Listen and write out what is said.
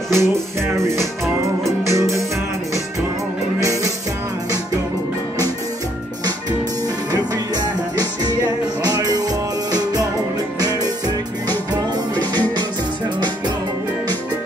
Go carry on till the night is gone and it's time to go. If he asks, are you all alone? And can he take you home? And you must tell him no.